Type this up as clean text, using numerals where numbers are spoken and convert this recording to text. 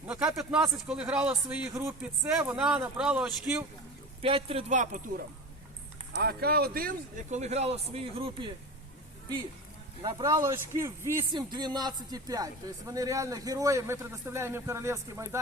Но К-15, коли грала в своїй групі С, вона набрала очків 5-3-2 по турам. А К1, коли грала в своїй групі Б, набрала очків 8, 12 і 5. Тобто вони реально герої, ми предоставляємо їм королевський майданчик.